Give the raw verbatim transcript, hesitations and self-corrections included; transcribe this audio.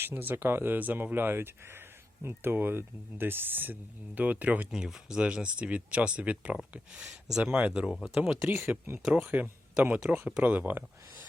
Зака- замовляють, то десь до трьох днів, в залежності від часу відправки, займає дорогу. Тому трохи, трохи, тому трохи проливаю.